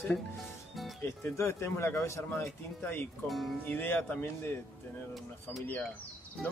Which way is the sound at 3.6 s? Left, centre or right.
Left.